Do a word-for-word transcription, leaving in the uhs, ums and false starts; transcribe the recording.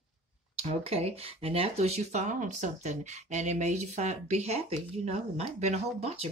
Okay, and afterwards you found something and it made you find, be happy. You know, it might have been a whole bunch of